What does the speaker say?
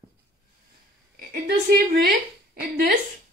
In the same way, in this,